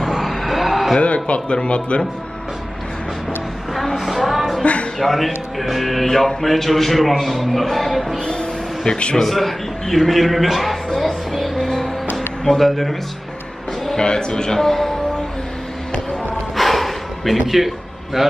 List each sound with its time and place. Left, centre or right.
0.2 s a sound: centre
0.9 s speech: left
3.7 s a sound: centre
4.9 s a man's voice: centre
8.3 s a sound: left
9.3 s a man's voice: centre
11.3 s music: centre
11.6 s music: centre
12.4 s a man's voice: centre
13.9 s a man's voice: left
16.5 s a sound: centre
17.5 s a man's voice: centre